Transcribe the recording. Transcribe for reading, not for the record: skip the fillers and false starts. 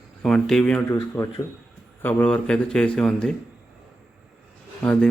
మనం టీవీ చూసుకోవచ్చు. Cupboard work అయితే చేసి ఉంది.